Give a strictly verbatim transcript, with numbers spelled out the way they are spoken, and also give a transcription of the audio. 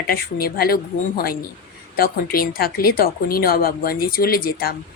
শুনে ভালো ঘুম হয়নি। তখন ট্রেন থাকলে তখনই নবাবগঞ্জে চলে যেতাম।